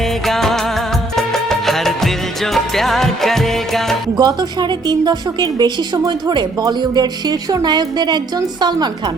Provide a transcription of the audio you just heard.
हर दिल जो प्यार करेगा। গত 3.5 দশকের বেশি সময় ধরে বলিউডের শীর্ষ নায়কদের একজন সালমান খান।